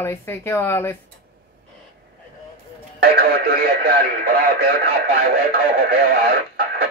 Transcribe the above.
Alice, thank you, Alice. Echo Juliet Charlie, Bravo Delta 5 Echo Hotel Alpha.